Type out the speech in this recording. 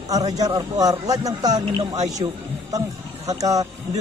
2022, lait nangta ngin ym ai shuh tang ha ka.